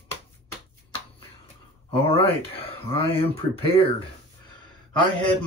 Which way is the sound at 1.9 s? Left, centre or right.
Left.